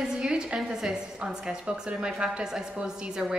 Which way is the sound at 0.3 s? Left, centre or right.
Right.